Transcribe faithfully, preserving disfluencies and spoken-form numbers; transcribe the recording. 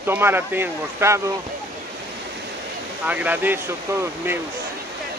Tomara tenham gostado. Agradeço a todos meus.